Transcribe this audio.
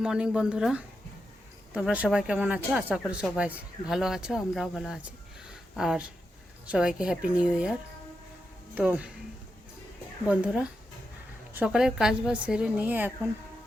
Morning বন্ধুরা, তোমরা সবাই কেমন আছো? আশা করি সবাই ভালো আছো, আমরাও ভালো আছি। আর সবাইকে happy new year. তো বন্ধুরা, সকালের কাজ বাজ সেরে নিয়ে এখন